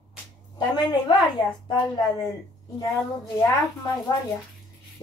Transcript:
También hay varias, está la del inhalador de asma, hay varias.